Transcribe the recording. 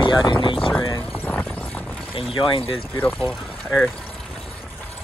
Be out in nature and enjoying this beautiful earth.